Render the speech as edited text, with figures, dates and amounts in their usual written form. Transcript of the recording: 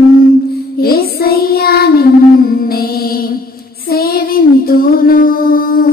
యేసయ్యా నిన్నే సేవింతును.